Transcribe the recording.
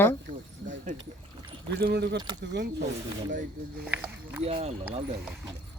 Video মিডিও করতে থাকুন। ইয়া লাল দেওয়া।